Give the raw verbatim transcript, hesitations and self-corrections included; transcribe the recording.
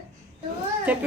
చెప్పు.